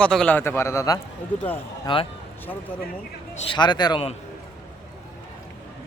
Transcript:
কতগুলো হতে পারে দাদা? দুটা হয় 13.5 মন। 13.5 মন।